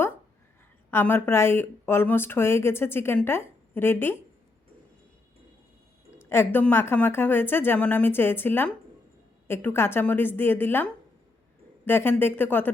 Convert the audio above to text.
আমার প্রায় অলমোস্ট হয়ে গেছে চিকেনটা রেডি, একদম মাখা মাখা হয়েছে যেমন আমি চেয়েছিলাম। একটু কাঁচামরিচ দিয়ে দিলাম। দেখেন দেখতে কত।